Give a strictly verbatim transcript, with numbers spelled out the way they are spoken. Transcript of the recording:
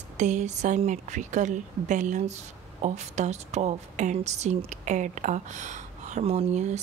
The symmetrical balance of the stove and sink add a harmonious.